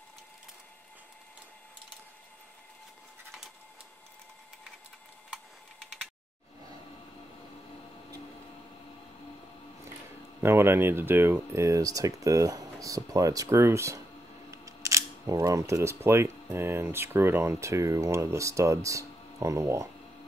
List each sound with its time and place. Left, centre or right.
10.4 s speech: right
13.5 s speech: right